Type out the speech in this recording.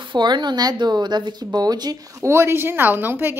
Forno, né, da Wickbold, o original, não peguei.